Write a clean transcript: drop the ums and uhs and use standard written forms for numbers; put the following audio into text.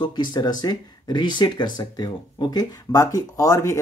किस तरह से रीसेट कर सकते हो। ओके, बाकी और भी।